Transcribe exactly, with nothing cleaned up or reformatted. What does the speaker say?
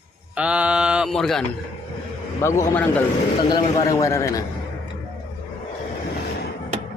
Ah, Morgan, bago ka mananggal, tanggalan mo parang wire rin ah.